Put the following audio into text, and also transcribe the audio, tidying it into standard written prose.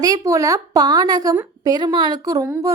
அதே போல் பானகம் பெருமாளுக்கு ரொம்ப